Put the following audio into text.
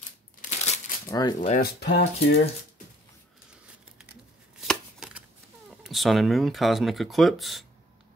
All right, last pack here. Sun and Moon, Cosmic Eclipse.